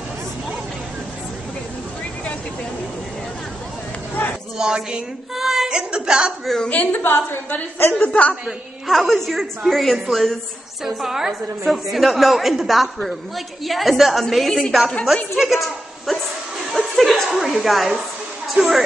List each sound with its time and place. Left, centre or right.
4.2 s a sound: left
4.6 s speech: centre
5.3 s a sound: centre
5.7 s a woman's voice: centre
6.4 s a woman's voice: centre
6.7 s a woman's voice: left
7.9 s a woman's voice: left
8.5 s a woman's voice: centre
10.8 s a woman's voice: centre